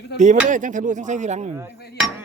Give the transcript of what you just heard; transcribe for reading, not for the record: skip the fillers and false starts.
ตีมาเลยจังทะลุจังใส่ทีหลัง